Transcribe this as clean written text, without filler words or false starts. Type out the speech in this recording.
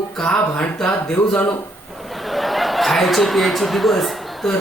का भांडतात देव जाणो. खायचे प्यायचे दिवस तर.